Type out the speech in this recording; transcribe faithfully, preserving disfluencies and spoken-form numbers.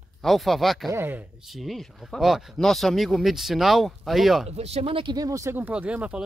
Alfavaca. É, sim, alfavaca. Ó, nosso amigo medicinal, aí, ó. Semana que vem vamos ter um programa falando.